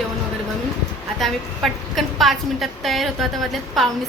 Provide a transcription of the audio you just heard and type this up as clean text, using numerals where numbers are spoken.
जेवण वगैरे बनवून आता आम्ही पटकन 5 मिनिटात तयार होतो. आता वाजल्यात पावणे.